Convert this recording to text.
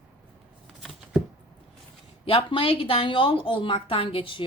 Yapmaya giden yol olmaktan geçiyor.